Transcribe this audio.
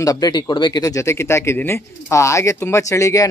ಒಂದು ಅಪ್ಡೇಟ್ ಈಗ ಕೊಡಬೇಕಿತ್ತು, ಜೊತೆ ಕಿತ್ತಾಕಿದ್ದೀನಿ. ಹಾಗೆ ತುಂಬ ಚಳಿಗೆ.